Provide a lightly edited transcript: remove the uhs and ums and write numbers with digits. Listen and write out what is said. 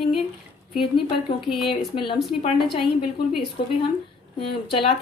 फिरनी पर, क्योंकि ये इसमें लम्स नहीं पड़ने चाहिए बिल्कुल भी। इसको भी हम चलाते।